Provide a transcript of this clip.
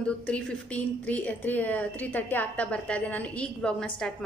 ಒಂದು 3:15, 3:30 ಆಗ್ತಾ ಬರ್ತಾ ಇದೆ. ನಾನು ಈಗ ವ್ಲಾಗ್ನ ಸ್ಟಾರ್ಟ್.